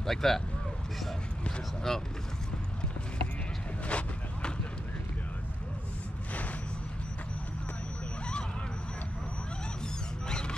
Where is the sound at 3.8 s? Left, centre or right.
Left.